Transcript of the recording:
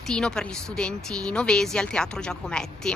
Per gli studenti novesi al Teatro Giacometti.